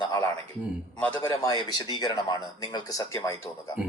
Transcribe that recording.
ആളാണെങ്കിൽ മതപരമായ വിശദീകരണമാണ് നിങ്ങൾക്ക് സത്യമായി തോന്നുക.